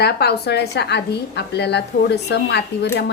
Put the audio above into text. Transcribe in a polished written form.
पावसाळ्याच्या आधी आपल्याला थोडंसं मातीवर या.